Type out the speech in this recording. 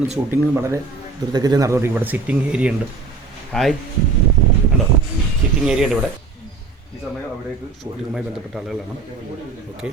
Shooting വളരെ ദ്രുതഗതിയിൽ നടന്നുകൊണ്ടിരിക്കും. ഇവിടെ സിറ്റിംഗ് ഏരിയ ഉണ്ട്. ഹായ്, കണ്ടോ, സിറ്റിംഗ് ഏരിയ ഉണ്ട് ഇവിടെ. ഈ സമയം അവിടേക്ക് ഷൂട്ടിങ്ങുമായി ബന്ധപ്പെട്ട ആളുകളാണ്. ഓക്കെ.